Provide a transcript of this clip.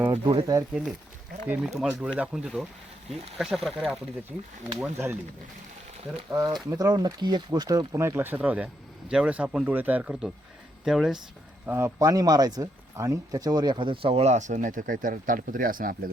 डोळे तयार केले ते मी तुम्हाला डोळे दाखवून देतो की कशा प्रकारे आपण त्याची उगवण झालेली आहे. तर मित्रांनो, नक्की एक गोष्ट पुन्हा एक लक्षात राहू द्या, ज्यावेळेस आपण डोळे तयार करतो त्यावेळेस पाणी मारायचं आणि त्याच्यावर एखादं चवळा असं नाही तर काही तर ताडपत्री असेल आपल्याजवळ.